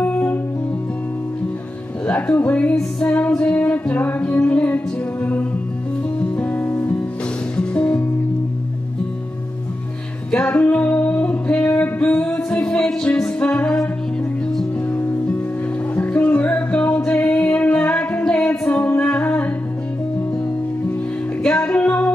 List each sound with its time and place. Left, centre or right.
0.0 s music: left
2.0 s music: centre
10.3 s music: centre
14.9 s music: left
18.7 s singing: centre
21.4 s music: centre